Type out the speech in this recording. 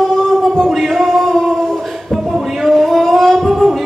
Popo wuli o, popo wuli o, popo wuli.